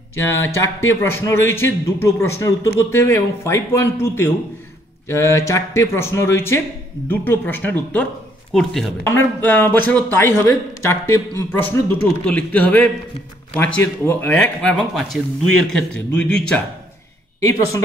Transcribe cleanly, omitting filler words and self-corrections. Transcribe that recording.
চারটে প্রশ্ন রয়েছে, দুটো প্রশ্নের উত্তর করতে হবে এবং 5.2-তেও চারটে প্রশ্ন রয়েছে, দুটো প্রশ্নের উত্তর করতে হবে। সামনের বছরও তাই হবে, চারটে প্রশ্ন দুটো উত্তর লিখতে হবে 5-এর 1 এবং 5-এর 2-এর ক্ষেত্রে 2 2 4। এই প্রশ্নটা।